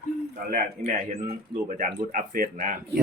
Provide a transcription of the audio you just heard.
ตอนแรกที่แม่เห็นรูปอาจารย์วุฒิอัพเฟซนะ